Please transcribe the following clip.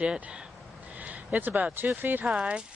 It's about 2 feet high.